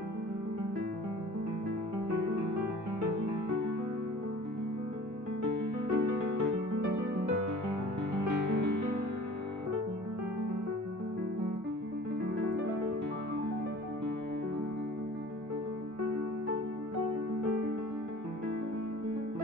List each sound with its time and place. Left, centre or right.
5.4 s music: right
8.3 s music: right